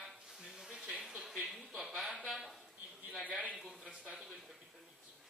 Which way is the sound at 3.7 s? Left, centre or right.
Right.